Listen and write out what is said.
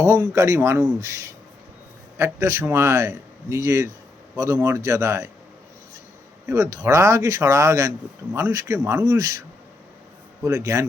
অহংকারী মানুষ একটা সময় নিজের পদমর্যাদায় এবার ধরাকে সরা জ্ঞান করতো, মানুষকে মানুষ বলে জ্ঞান।